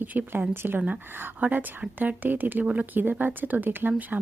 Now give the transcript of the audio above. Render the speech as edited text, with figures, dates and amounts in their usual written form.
কিছুই প্ল্যান ছিল না। হঠাৎ হাঁটতে হাঁটতেই তিতলি বললো খিদে পাচ্ছে, তো দেখলাম।